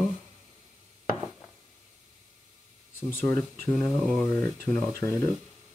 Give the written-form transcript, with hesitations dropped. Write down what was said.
Some sort of tuna or tuna alternative.